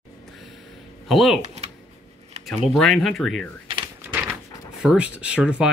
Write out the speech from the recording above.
Hello, Kendall Brian Hunter here. First certified.